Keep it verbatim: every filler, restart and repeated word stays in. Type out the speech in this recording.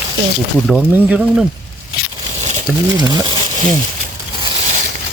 พูดดอกหนึงอยู่ตรงนั้น เออนั่นละเนี่ย